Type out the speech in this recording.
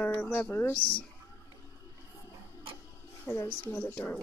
Levers. And there's another door.